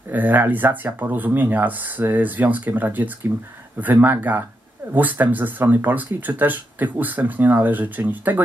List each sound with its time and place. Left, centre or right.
0.1 s speech: right